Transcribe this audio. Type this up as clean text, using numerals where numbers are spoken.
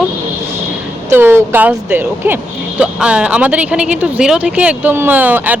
তো গার্লসদের, ওকে। তো আমাদের এখানে কিন্তু 0 থেকে একদম।